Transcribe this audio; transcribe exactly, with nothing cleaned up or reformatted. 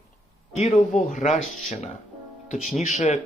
Кіровоградщина, точніше.